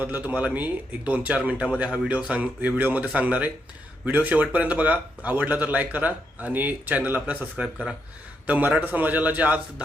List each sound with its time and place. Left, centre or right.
0.0 s a man's voice: right
8.4 s a man's voice: centre